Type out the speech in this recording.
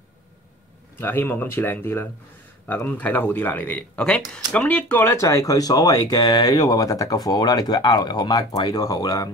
嗱，希望今次靚啲啦。嗱，咁睇得好啲啦，你哋。OK，咁呢一個咧就係佢所謂嘅呢個核核突突嘅符號啦，你叫佢 R 又好，乜鬼都好啦。